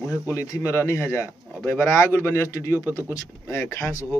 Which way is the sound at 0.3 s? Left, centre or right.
Left.